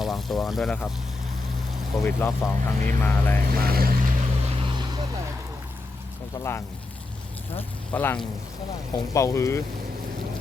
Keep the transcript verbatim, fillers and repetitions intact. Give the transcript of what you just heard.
ระวังตัวกันด้วยนะครับ โควิดรอบสองครั้งนี้มาแรงมากนะครับ คนฝรั่ง ฝรั่ง หงเป่าฮื้อ